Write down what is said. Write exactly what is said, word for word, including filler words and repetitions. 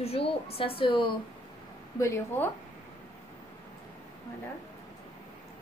Toujours, ça c'est boléro. Voilà.